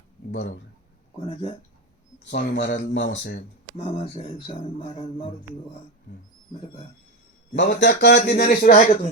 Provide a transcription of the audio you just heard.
बरोबर. कोणाच्या? स्वामी महाराज, मामासाहेब. मामासाहेब, स्वामी महाराज, मारुती बाबा, बरं का. बाबा, त्या काळातली ज्ञानेश्वरी आहे का तुमच्या?